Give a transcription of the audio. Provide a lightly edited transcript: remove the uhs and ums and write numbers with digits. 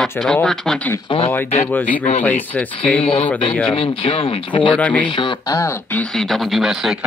At all. All I did was replace this cable for the cord, I mean. All BCWSA.